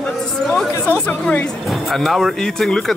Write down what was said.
But the smoke is also crazy. And now we're eating. Look at